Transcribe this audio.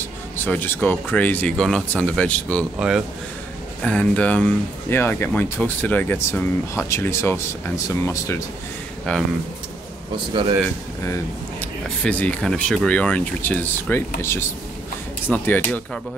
So I just go crazy, go nuts on the vegetable oil. And yeah, I get mine toasted. I get some hot chili sauce and some mustard. Also got a fizzy kind of sugary orange, which is great. It's not the ideal carbohydrate.